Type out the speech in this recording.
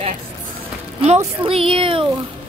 Mostly you.